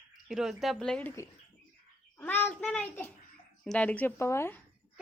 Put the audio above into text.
ఈరోజు దెబ్బలే వీడికి. అమ్మా, వెళ్తున్నాను అయితే. డాడీకి చెప్పావా?